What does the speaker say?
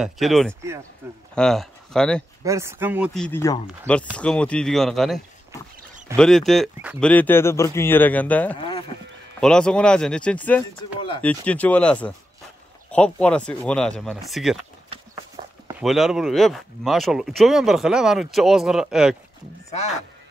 Kelavering. Ha, qani? Bir siqim o'tiydigan. Bir siqim o'tiydigani qani? Bir etakda bir kun yer ekanda. Bolasi g'o'nachi, nechinchisi? Ikkinchi bola. Ikkinchi bolasi. Qop-qora g'o'nachi mana sigir. Bo'ylari bir, mashalloh, uchovi ham bir xil, mana ucha ozg'in. Sal.